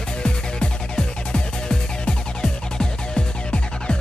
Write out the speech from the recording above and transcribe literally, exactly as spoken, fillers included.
(no speech)